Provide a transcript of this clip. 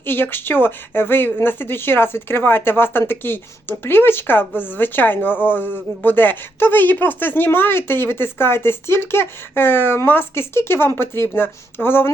І якщо ви на слідуючий раз відкриваєте, у вас там такий плівочка, звичайно, буде, то ви її просто знімаєте і витискаєте стільки маски, скільки вам потрібно. Головне.